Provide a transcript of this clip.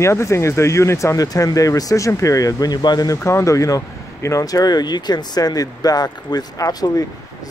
The other thing is the unit's under 10-day rescission period. When you buy the new condo, you know, in Ontario, you can send it back with absolutely